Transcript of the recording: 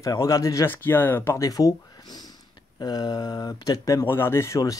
Enfin, regardez déjà ce qu'il y a par défaut. Peut-être même regarder sur le